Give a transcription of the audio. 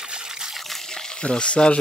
Рассаживаем.